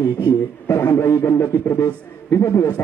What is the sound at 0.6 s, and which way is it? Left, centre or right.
A man's voice, left.